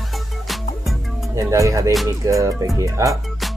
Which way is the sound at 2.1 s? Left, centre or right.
Right.